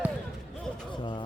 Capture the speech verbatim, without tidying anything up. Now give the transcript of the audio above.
자.